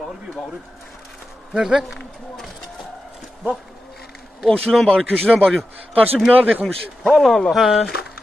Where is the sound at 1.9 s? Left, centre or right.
Centre.